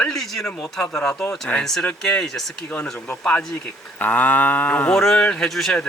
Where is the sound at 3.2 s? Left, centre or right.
Centre.